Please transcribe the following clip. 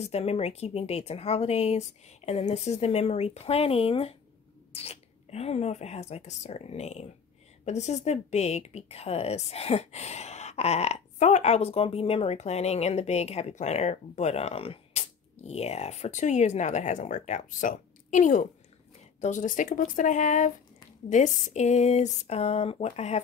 Is the memory keeping dates and holidays, and then this is the memory planning. I don't know if it has like a certain name, but this is the big because I thought I was going to be memory planning in the big Happy Planner, but yeah, for 2 years now that hasn't worked out. So anywho, those are the sticker books that I have. This is what I have.